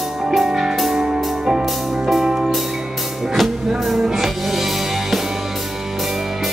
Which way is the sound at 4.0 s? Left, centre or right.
Centre.